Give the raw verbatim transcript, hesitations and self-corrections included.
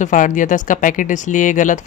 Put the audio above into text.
फाड़ दिया था इसका पैकेट, इसलिए गलत।